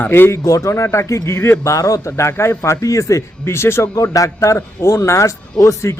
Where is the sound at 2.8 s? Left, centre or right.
Left.